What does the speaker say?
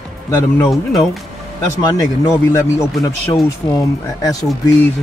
Let him know, you know, that's my nigga. Norby let me open up shows for him at SOBs and